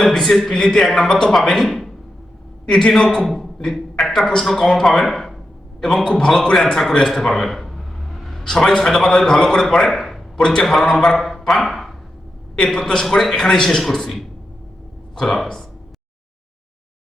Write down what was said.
বিশেষ পিলিতে 1 নাম্বার তো পাবেনই, রিটেনও খুব একটা প্রশ্ন কমন পাবেন এবং খুব ভালো করে অ্যান্সার করে আসতে পারবেন। সবাই 6 দফা দাবি ভালো করে পড়েন, পরীক্ষায় ভালো নাম্বার পান, এই প্রত্যাশা করে এখানেই শেষ করছি। খোদা হাফেজ।